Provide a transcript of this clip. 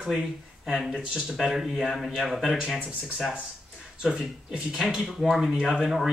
And it's just a better EM and you have a better chance of success. So if you can keep it warm in the oven or